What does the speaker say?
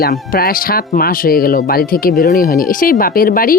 প্রায় 7 মাস হয়ে গেল বাড়ি থেকে বেরোনোই হয়নি। সেই বাপের বাড়ি।